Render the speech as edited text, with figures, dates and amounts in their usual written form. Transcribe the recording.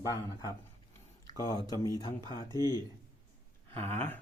บ้างนะครับ ก็จะมีทั้งพระที่ หา